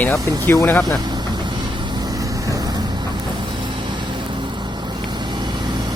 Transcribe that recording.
นะครับเป็นคิวนะครับนะ